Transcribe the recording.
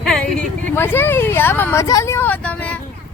મજા આવી આમાં, મજા લ્યો તમે.